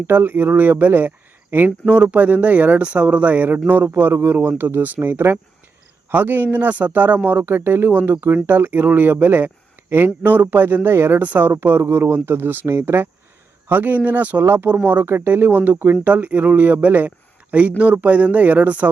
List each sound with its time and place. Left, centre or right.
0.1 s a man's voice: right
1.9 s a man's voice: right
11.2 s speech: right
11.4 s speech: right
13.7 s speech: right
14.4 s a man's voice: right
16.0 s speech: right